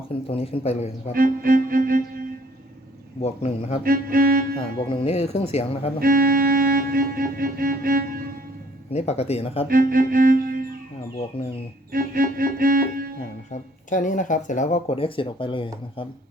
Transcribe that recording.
ขึ้นตรงนี้ขึ้นไปเลยนะครับ บวก1นะครับ บวก1นี่คือครึ่งเสียงนะครับ อันนี้ปกตินะครับ บวก1นะครับ แค่นี้นะครับ เสร็จแล้วก็กด exit ออกไปเลยนะครับ